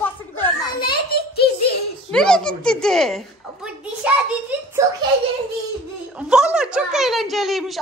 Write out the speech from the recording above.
Nereye gitti? Nereye gitti de? Bu dışarı dedi, çok eğlenceliydi. Vallahi çok eğlenceliymiş.